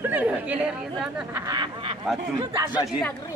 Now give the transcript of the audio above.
Atum, baji.